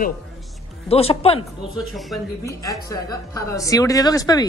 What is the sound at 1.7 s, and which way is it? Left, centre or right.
A woman's voice, centre.